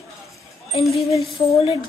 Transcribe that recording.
And we will fold it.